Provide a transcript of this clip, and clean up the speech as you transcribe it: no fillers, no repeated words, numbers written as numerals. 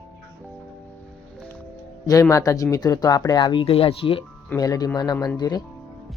જય માતાજી મિત્રો, તો આપણે આવી ગયા છીએ મેલડી માના મંદિરે.